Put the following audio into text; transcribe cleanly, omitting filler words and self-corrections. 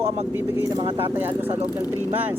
Ang magbibigay ng mga tatayaan mo sa loob ng 3 months.